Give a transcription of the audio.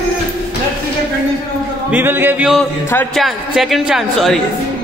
We will give you third chance, second chance, sorry.